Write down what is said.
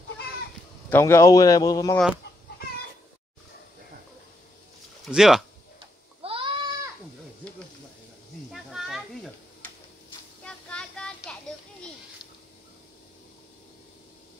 Cầm cái âu này bố móc ra. Giết à? Cho con. Cho con chạy được cái gì?